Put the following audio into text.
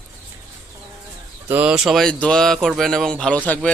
তো সবাই দোয়া করবেন এবং ভালো থাকবেন।